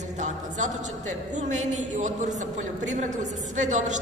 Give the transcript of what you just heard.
Rezultata. Zato ćete u meni i u Odboru za poljoprivredu za sve dobro.